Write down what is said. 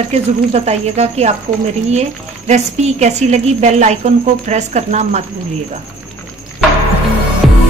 करके ज़रूर बताइएगा कि आपको मेरी ये रेसिपी कैसी लगी। बेल आइकन को प्रेस करना मत भूलिएगा।